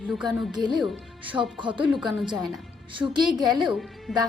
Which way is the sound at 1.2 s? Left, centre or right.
Right.